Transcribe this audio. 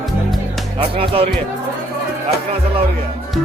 ಅರ್ಶನ ಅವ್ರಿಗೆ, ಅರ್ಶನ ಅವ್ರಿಗೆ.